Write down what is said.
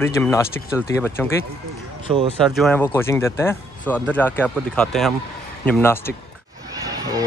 Gymnastic चलती है बच्चों की। सो सर जो हैं वो कोचिंग देते हैं। सो अंदर जाके आपको दिखाते हैं हम जिम्नास्टिक।